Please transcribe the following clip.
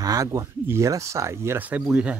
Água e ela sai bonita.